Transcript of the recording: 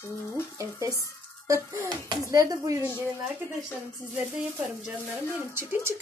Enfes. Sizler de buyurun gelin arkadaşlarım. Sizler de yaparım canlarım benim. Çıkın çıkın.